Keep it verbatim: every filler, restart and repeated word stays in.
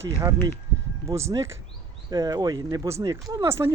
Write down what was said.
Такий гарний бузник. Е, ой, не бузник. Ну, у нас на